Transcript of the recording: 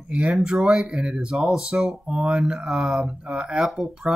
Android, and it is also on Apple.